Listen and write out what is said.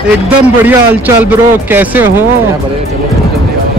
एकदम बढ़िया हालचाल ब्रो, कैसे हो?